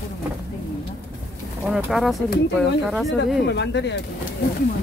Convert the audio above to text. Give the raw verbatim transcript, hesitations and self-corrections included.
오늘 까라솔이 이뻐요. 까라솔이. 만들어야지.